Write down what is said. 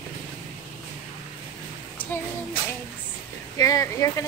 10 eggs. You're gonna